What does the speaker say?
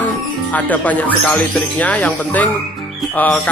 Ada banyak sekali triknya, yang penting.